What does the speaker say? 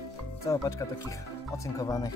Cała paczka takich ocynkowanych.